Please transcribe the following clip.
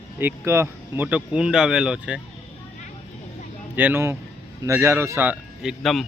એક મોટો કુંડ આવેલો છે, જેનો નજારો એકદમ.